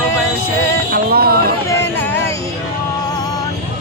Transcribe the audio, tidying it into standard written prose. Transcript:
ভালোবেসে করবে নাই মন।